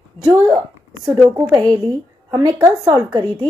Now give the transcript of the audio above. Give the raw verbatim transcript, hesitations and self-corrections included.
जो सुडोकू पहेली हमने कल सॉल्व करी थी।